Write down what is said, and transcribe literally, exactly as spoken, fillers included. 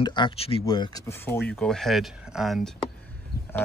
Actually works before you go ahead and